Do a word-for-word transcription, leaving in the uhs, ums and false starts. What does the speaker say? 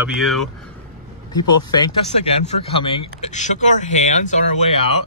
W. People thanked us again for coming, shook our hands on our way out.